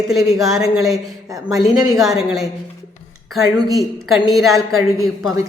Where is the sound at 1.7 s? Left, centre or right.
Centre.